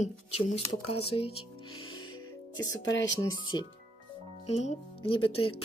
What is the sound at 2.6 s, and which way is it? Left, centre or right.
Speech, left.